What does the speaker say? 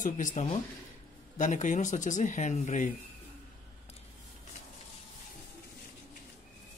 చూపిస్తాము. దాని యొక్క యూనిట్స్ వచ్చేసి హెన్రీ.